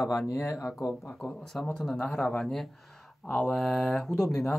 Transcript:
Ako samotné nahrávanie, ale hudobný